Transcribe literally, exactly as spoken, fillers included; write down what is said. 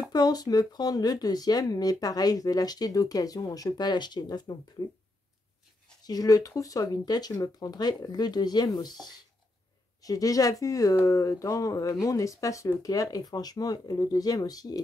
Je pense me prendre le deuxième, mais pareil, je vais l'acheter d'occasion. Je ne vais pas l'acheter neuf non plus. Si je le trouve sur Vinted, je me prendrai le deuxième aussi. J'ai déjà vu euh, dans euh, mon espace Leclerc et franchement, le deuxième aussi est